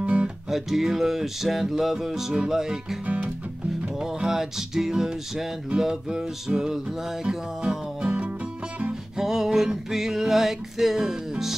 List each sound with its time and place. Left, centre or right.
0.0 s music: right
0.5 s music: centre
4.0 s music: centre
9.1 s music: centre